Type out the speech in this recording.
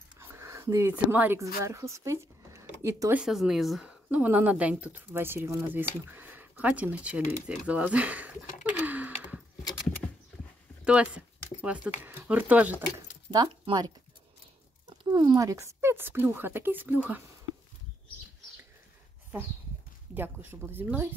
Дивіться, Марік зверху спить і Тося знизу. Ну, вона на день тут, ввечері вона, звісно, в хаті ночує, дивіться, як залазить. Тося, у вас тут гуртожиток, да, Марік? Ну, Марік спить, сплюха, такий сплюха. Все. Дякую, що були зі мною.